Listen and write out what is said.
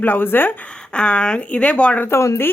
Blouse ఇదే బార్డర్తో ఉంది.